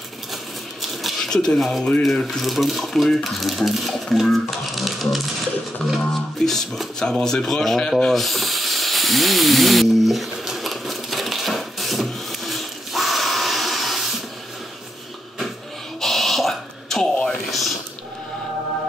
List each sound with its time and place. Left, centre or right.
1.0 s speech: centre
6.4 s music: centre
8.1 s hiss: centre
16.0 s a sound: centre